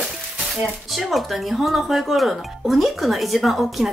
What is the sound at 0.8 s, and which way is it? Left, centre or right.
Speech, centre.